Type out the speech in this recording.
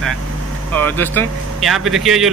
है। और दोस्तों यहाँ पे देखिए जो।